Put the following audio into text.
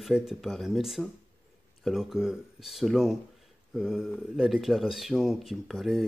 Faite par un médecin, alors que selon la déclaration qui me paraît